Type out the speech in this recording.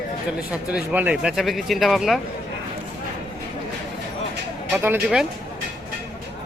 46 47 বলে। বেচা বিক্রি চিন্তা ভাবনা কত হলে দিবেন?